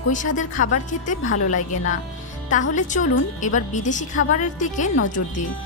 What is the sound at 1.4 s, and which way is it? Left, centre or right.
Speech, left.